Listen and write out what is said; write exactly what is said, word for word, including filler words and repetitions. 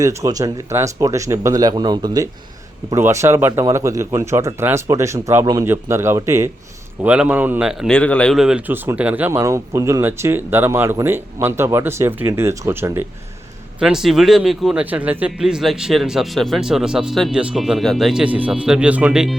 తెచ్చుకోవచ్చండి. Transportation ఇబ్బంది లేకుండా ఉంటుంది. ఇప్పుడు వర్షాలు పడటం వల్ల కొద్దిగా కొన్ని చోట్ల ట్రాన్స్పోర్టేషన్ ప్రాబ్లం అని చెప్తున్నారు కాబట్టి ఒకవేళ మనం న- నేరుగా లైవ్లో వెళ్ళి చూసుకుంటే కనుక మనం పుంజులు నచ్చి ధర మాడుకుని మనతో పాటు సేఫ్టీకి ఇంటికి తెచ్చుకోవచ్చండి. ఫ్రెండ్స్, ఈ వీడియో మీకు నచ్చినట్లయితే please like, share and subscribe. Friends, ఎవరైనా సబ్స్క్రైబ్ చేసుకోకపోతే కనుక దయచేసి సబ్స్క్రైబ్ చేసుకోండి.